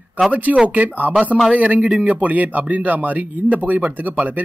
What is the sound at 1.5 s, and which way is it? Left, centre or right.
A man's voice, right.